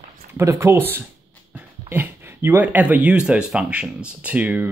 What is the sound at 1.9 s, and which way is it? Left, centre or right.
Speech, right.